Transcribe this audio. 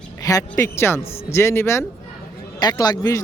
Hat trick chance, যে নেবেন 1,20,000।